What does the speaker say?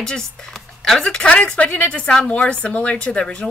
I was kind of expecting it to sound more similar to the original.